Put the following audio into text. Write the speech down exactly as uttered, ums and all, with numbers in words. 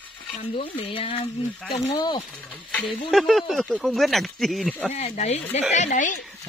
Làm luống để trồng ngô, để vun ngô. Không biết là cái gì nữa. Đấy, để xe đấy.